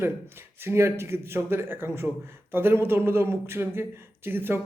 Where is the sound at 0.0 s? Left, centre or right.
Right.